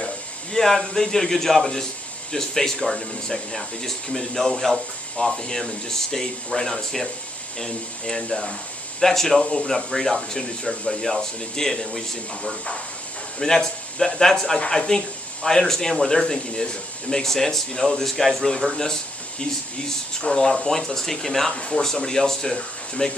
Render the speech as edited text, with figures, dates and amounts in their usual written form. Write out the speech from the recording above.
Yeah, they did a good job of just face guarding him in the second half. They just committed no help off of him and just stayed right on his hip, and that should open up great opportunities for everybody else, and it did, and we just didn't convert them. I mean, I think I understand where their thinking is. It makes sense. You know, this guy's really hurting us. He's scoring a lot of points. Let's take him out and force somebody else to make